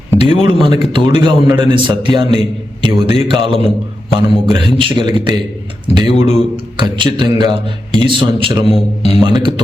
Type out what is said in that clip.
దేవుడు మనకి తోడుగా ఉన్నాడనే సత్యాన్ని ఈ ఉదయకాలము మనము గ్రహించగలిగితే దేవుడు ఖచ్చితంగా ఈ సంవత్సరము మనకు.